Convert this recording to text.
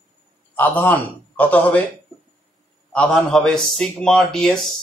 আধান কত হবে? আধান হবে সিগমা ডিএস।